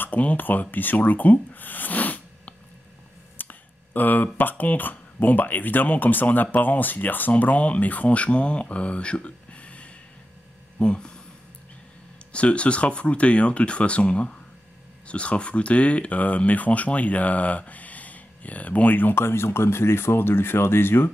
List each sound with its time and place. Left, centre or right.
0.0 s speech: left
3.3 s a sound: left
4.4 s speech: left; by 11.1 s centre
12.3 s speech: centre; by 21.1 s left